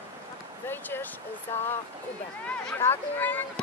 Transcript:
Wejdziesz za Kubę, tak?